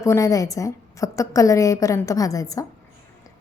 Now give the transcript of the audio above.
नाही द्यायचं आहे, फक्त कलर येईपर्यंत भाजायचं.